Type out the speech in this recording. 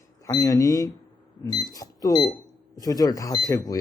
당연히 속도 조절 다 되고요.